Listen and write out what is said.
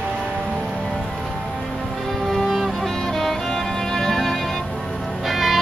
(no speech)